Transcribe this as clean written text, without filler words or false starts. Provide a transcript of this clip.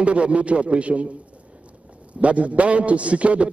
Of military operation that is bound to secure the